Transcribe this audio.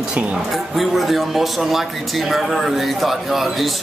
Team. We were the most unlikely team ever. They thought, these